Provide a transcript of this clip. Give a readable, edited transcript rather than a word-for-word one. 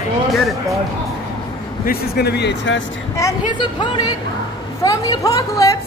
Get it, bud. This is going to be a test. And his opponent from the apocalypse.